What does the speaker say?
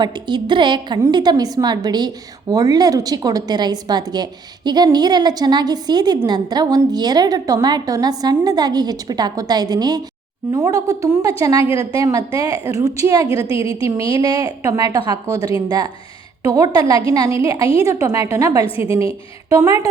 But ಇದ್ದರೆ ಖಂಡಿತ miss ಮಾಡಬೇಡಿ, ಒಳ್ಳೆ ರುಚಿ ಕೊಡುತ್ತೆ ರೈಸ್ ಬಾತ್ಗೆ. ಈಗ ನೀರೆಲ್ಲ ಚೆನ್ನಾಗಿ ಸೀದಿದ ನಂತರ ಒಂದು 2 ಟೊಮ್ಯಾಟೊನ ಸಣ್ಣದಾಗಿ ಹೆಚ್ಚಿಬಿಟ್ಟು ಹಾಕೋತಾ ಇದ್ದೀನಿ. ನೋಡೋಕ್ಕೂ ತುಂಬ ಚೆನ್ನಾಗಿರುತ್ತೆ ಮತ್ತು ರುಚಿಯಾಗಿರುತ್ತೆ ಈ ರೀತಿ ಮೇಲೆ ಟೊಮ್ಯಾಟೊ ಹಾಕೋದ್ರಿಂದ. ಟೋಟಲಾಗಿ ನಾನಿಲ್ಲಿ 5 ಟೊಮ್ಯಾಟೊನ ಬಳಸಿದ್ದೀನಿ. ಟೊಮ್ಯಾಟೊ.